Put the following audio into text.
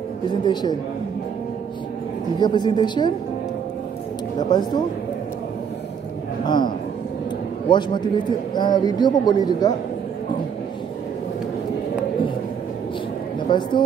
Presentation. Tiga presentation. Lepas tu, ha, watch motivated video pun boleh juga. Lepas tu.